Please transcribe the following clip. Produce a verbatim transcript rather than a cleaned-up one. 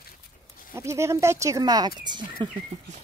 Heb je weer een bedje gemaakt?